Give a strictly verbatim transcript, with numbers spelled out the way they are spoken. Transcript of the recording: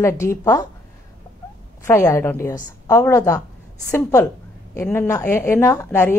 டீப்பாக ஃப்ரை ஆகிடும் டியர்ஸ். அவ்வளோதான், சிம்பிள். என்னென்னா ஏன்னா நிறைய.